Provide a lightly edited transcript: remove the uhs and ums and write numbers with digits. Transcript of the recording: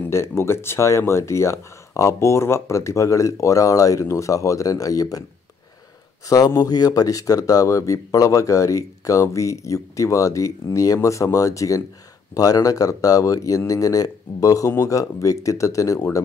മുഖച്ഛായ മാറ്റിയ അപൂർവ പ്രതിഭകളിൽ ഒരാളായിരുന്നു സഹോദരൻ അയ്യപ്പൻ. സാമൂഹിക പരിഷ്കർത്താവ്, വിപ്ലവകാരി, കവി, യുക്തിവാദി, നിയമസാമാജികൻ, ഭരണകർത്താവ് എന്നിങ്ങനെ ബഹുമുഖ വ്യക്തിത്വത്തിന് ഉടമ.